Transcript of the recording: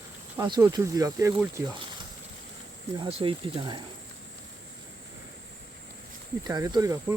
하수오 줄기가 꽤 굵지요. 이 하수오 잎이잖아요. 밑에 아랫도리가.